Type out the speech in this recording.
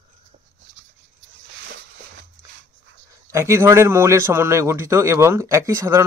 একই ধরনের মৌলের সমন্বয়ে গঠিত এবং একই সাধারণ